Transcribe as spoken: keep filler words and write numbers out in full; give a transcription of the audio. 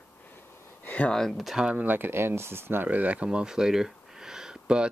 Yeah, the time like it ends, it's not really like a month later. But.